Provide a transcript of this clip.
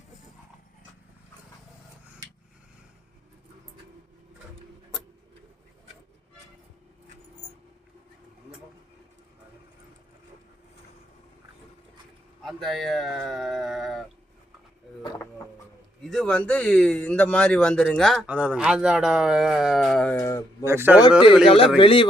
அந்த இது வந்து இந்த மாதிரி வந்துருங்க. அதான். அதோட Extra இருக்கிறது வெளியே. வெளியே.